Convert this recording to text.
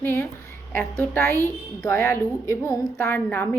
এতটাই দয়ালু এবং তার নামে।